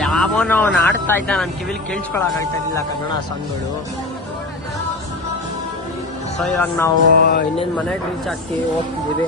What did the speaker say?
ಯಾವನೋ ಅವ್ನು ಆಡ್ತಾ ಇದ್ದ, ನನ್ನ ಕಿವಿಲಿ ಕೇಳಿಸ್ಕೊಳಕ್ ಆಗ್ತಾ ಇರ್ಲಿಲ್ಲ ಕನ್ನಡ ಸಾಂಗ್ಗಳು. ಸೊ ಇವಾಗ ನಾವು ಇನ್ನೇನು ಮನೆಗೆ ರೀಚ್ ಆಗ್ತೀವಿ, ಹೋಗ್ತಿದ್ದೀವಿ.